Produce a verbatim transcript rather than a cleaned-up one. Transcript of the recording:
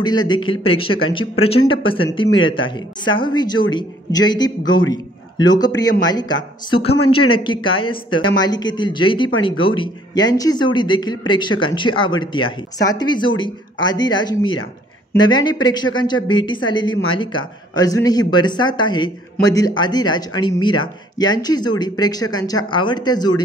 जोडीला देखील प्रेक्षकांची प्रचंड पसंती मिळत आहे. सहावी जोडी जयदीप गौरी. लोकप्रिय मालिका सुख म्हणजे नक्की काय असतं या मालिकेतील जयदीप आणि गौरी यांची जोडी देखील प्रेक्षकांची आवडती आहे. सातवी जोडी आदिराज मीरा. नव्याने प्रेक्षकांच्या भेटीस आलेली मालिका अजूनही बरसात आहे मधील आदिराज आणि मीरा यांची जोडी प्रेक्षकांच्या आवडत्या जोडी.